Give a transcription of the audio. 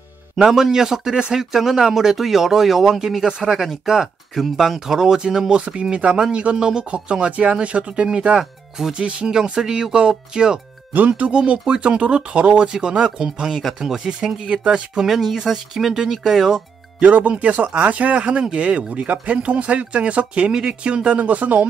남은 녀석들의 사육장은 아무래도 여러 여왕개미가 살아가니까 금방 더러워지는 모습입니다만 이건 너무 걱정하지 않으셔도 됩니다. 굳이 신경 쓸 이유가 없지요. 눈 뜨고 못 볼 정도로 더러워지거나 곰팡이 같은 것이 생기겠다 싶으면 이사시키면 되니까요. 여러분께서 아셔야 하는 게 우리가 펜통 사육장에서 개미를 키운다는 것은